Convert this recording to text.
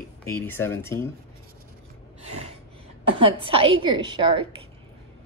87 team. A tiger shark.